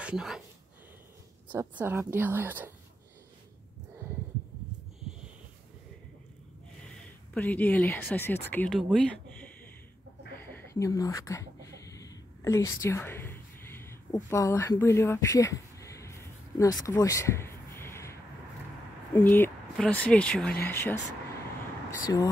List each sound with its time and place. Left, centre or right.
0.0 s speech: centre
1.5 s a woman's voice: centre
7.3 s speech: centre
8.9 s a sound: centre
10.5 s a sound: centre
19.1 s speech: centre
22.0 s speech: centre